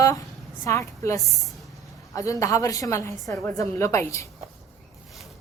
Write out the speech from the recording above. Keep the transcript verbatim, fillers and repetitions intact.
साठ प्लस, अजून दहा वर्ष मला हे सर्व जमलं पाहिजे.